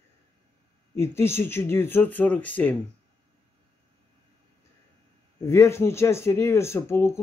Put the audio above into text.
и 1947. В верхней части реверса полукруг.